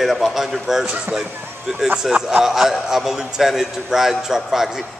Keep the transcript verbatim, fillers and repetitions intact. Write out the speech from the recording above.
Up a hundred verses. Like it says, uh, I, I'm a lieutenant riding truck five.